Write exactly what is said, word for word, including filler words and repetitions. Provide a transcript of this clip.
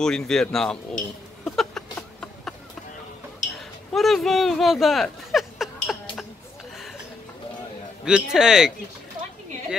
Good in Vietnam. Oh. What about that? Good take.